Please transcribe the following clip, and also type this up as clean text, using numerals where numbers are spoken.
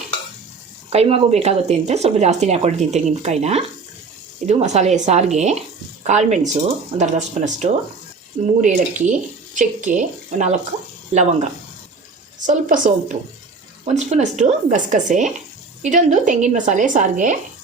ಕೈಮಾಗೂ ಬೇಕಾಗುತ್ತೆ ಅಂತ ಸ್ವಲ್ಪ ಜಾಸ್ತಿನೇ ಹಾಕ್ಕೊಂಡಿದ್ದೀನಿ ತೆಂಗಿನಕಾಯಿನ. ಇದು ಮಸಾಲೆ ಸಾರಿಗೆ ಕಾಳುಮೆಣಸು ಒಂದು ಅರ್ಧ ಸ್ಪೂನಷ್ಟು, 3 ಏಲಕ್ಕಿ, ಚಕ್ಕೆ, 4 ಲವಂಗ, ಸ್ವಲ್ಪ ಸೋಂಪು, ಒಂದು ಸ್ಪೂನಷ್ಟು ಗಸಗಸೆ. ಇದೊಂದು ತೆಂಗಿನ ಮಸಾಲೆ ಸಾರಿಗೆ.